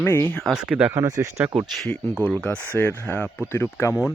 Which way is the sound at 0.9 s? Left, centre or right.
Right.